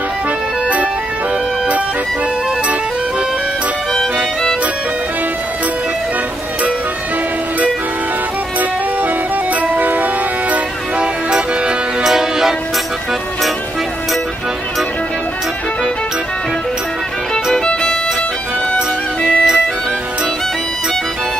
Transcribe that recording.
(no speech)